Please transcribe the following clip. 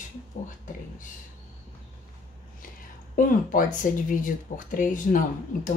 Por 3. 1 pode ser dividido por 3? Não. Então,